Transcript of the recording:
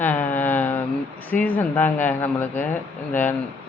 Season தாங்க நம்மளுக்கு இந்த.